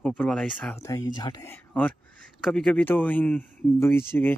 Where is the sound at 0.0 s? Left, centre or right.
Centre.